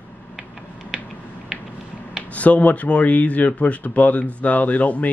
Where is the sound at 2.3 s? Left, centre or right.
Left.